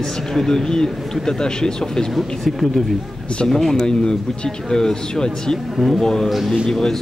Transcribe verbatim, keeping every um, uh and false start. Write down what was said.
Cycle de vie tout attaché sur Facebook. Cycle de vie. Sinon, on a une boutique euh, sur Etsy Mmh. pour euh, les livraisons.